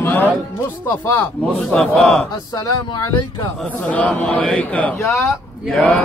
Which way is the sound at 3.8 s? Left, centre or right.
Centre.